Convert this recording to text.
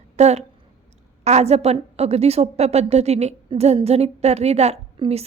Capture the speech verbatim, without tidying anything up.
तर आज आपण अगदी सोप्या पद्धतीने झणझणीत तर्रीदार मिसळ.